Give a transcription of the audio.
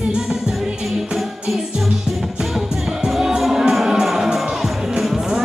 11:30 and the club is jumping, jumping.